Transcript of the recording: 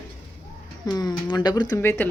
ಒಂದು ಡಬ್ರು ತುಂಬೈತಲ್ಲ.